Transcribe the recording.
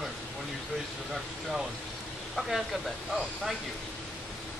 When you face your next challenge. Okay, let's go to bed. Oh, thank you.